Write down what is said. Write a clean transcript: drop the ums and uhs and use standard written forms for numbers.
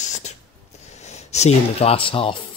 Seeing the glass half